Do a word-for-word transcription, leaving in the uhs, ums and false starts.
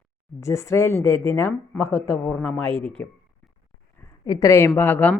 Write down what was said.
ജസ്രേലിന്റെ ദിനം മഹത്വപൂർണമായിരിക്കും. ഇത്രയും ഭാഗം.